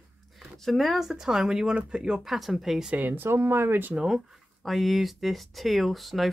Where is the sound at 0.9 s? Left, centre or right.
Centre.